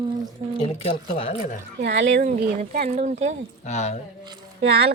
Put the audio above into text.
వెనక్కి వెళ్తావా లేదా? లేదు, ఇంక పెండ ఉంటే. యాల.